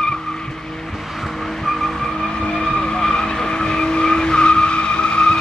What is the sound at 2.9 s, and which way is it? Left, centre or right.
Vehicle, centre.